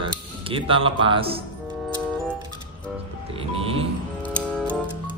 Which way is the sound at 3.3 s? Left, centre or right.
Centre.